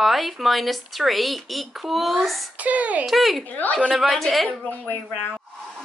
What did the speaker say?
5 minus 3 equals 2. 2. Do you want to write it in? The wrong way round.